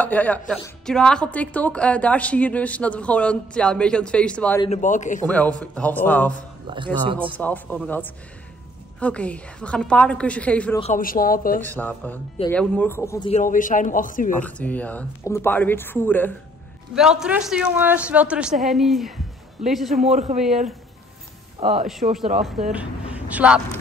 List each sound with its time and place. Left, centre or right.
0.0 s a woman's voice: centre
4.6 s a man's voice: left
5.2 s a woman's voice: centre
6.7 s speech: centre
7.3 s a woman's voice: centre
10.8 s a man's voice: left
11.6 s a woman's voice: centre; by 14.3 s left
14.4 s a woman's voice: centre
20.1 s speech: right
21.5 s speech: centre
22.7 s speech: centre